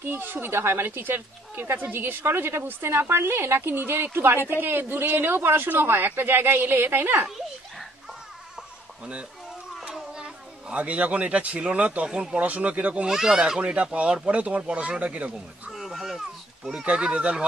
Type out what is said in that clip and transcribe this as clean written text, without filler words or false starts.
কি সুবিধা হয়? মানে টিচারের কাছে জিজ্ঞেস করো যেটা বুঝতে না পারলে, নাকি নিজের একটু বাড়ি থেকে দূরে এলেও পড়াশোনা হয়, একটা জায়গায় এলে, তাই না? মানে আগে যখন এটা ছিল না তখন পড়াশোনা কিরকম হতো, আর এখন এটা পাওয়ার পরে তোমার পড়াশোনাটা কিরকম হচ্ছে? ভালো। পরীক্ষায় কি রেজাল্ট?